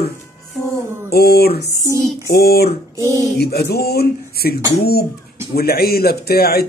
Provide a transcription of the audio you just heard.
4 or 6 or. 8. يبقى دول في ال group والعيلة بتاعت.